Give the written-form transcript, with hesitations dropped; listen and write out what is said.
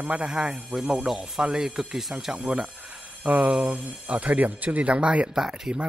Mazda 2 với màu đỏ pha lê cực kỳ sang trọng luôn ạ. Ở thời điểm chương trình tháng 3 hiện tại thì Mazda